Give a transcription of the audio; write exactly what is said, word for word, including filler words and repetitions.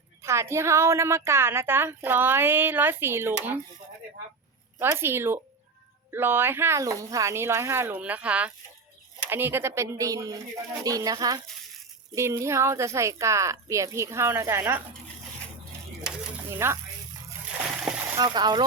ถาดที่เฮานำมากานะจ๊ะร้อยร้อยสี่หลุม ร้อยสี่หลุม ร้อยห้าหลุมค่ะอันนี้ร้อยห้าหลุมนะคะ อันนี้ก็จะเป็นดินดินนะคะ ดินที่เฮาจะใส่กะเบียพริกเฮานะจ๊ะเนาะ นี่เนาะ เฮาก็เอาล